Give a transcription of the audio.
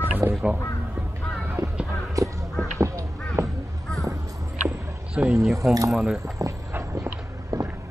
これがついに本丸。